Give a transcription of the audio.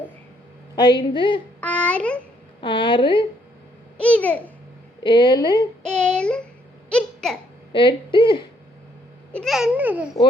5. 6. 6. இது. 7. 7, 8. 8. இது என்னது?